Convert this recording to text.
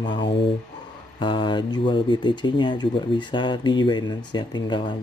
Mau jual BTC-nya juga bisa di Binance ya, tinggal.